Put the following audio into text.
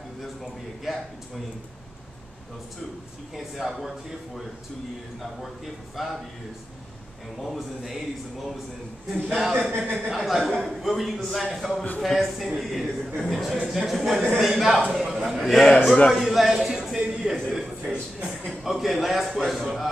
There's going to be a gap between those two. You can't say I worked here for 2 years and I worked here for 5 years, and one was in the 80s and one was in 2000. I'm like, where were you the last over the past 10 years that you want to leave out? Yeah, where were you last 10 years? Okay, last question.